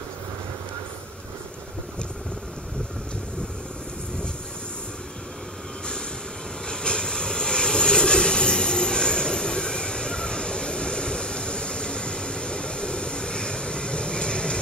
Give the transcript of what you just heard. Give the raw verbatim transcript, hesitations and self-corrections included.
(no speech)